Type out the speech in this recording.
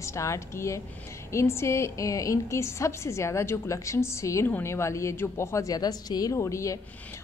Start की है। इनसे इनकी सबसे ज़्यादा जो कलेक्शन सेल होने वाली है, जो बहुत ज़्यादा सेल हो रही है।